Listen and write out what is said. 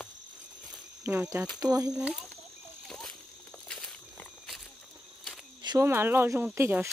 Nhỏ chả tua hết đấy. Số mà lo dùng thì cho.